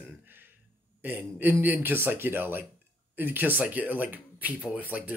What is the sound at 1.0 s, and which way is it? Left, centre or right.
Speech, right.